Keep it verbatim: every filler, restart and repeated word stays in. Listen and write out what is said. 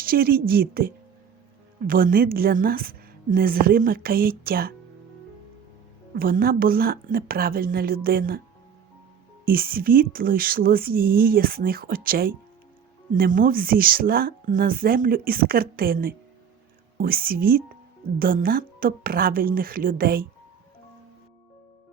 Щирі діти. Вони для нас незриме каяття. Вона була неправильна людина, і світло йшло з її ясних очей, немов зійшла на землю із картини, у світ до надто правильних людей.